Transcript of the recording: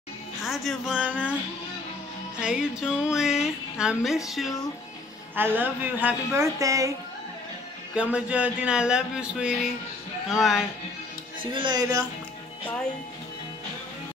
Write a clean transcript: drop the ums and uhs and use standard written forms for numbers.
Hi, Giovanna. How you doing? I miss you. I love you. Happy birthday. Grandma Geraldine, I love you, sweetie. All right. See you later. Bye.